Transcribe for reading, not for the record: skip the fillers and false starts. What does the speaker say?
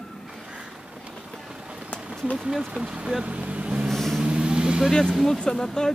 Îți mulțumesc pentru tot. Îți doresc mult sănătate.